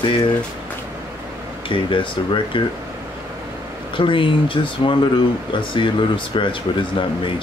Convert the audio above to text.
There. Okay, that's the record. Clean, just one little, I see a little scratch, but it's not major.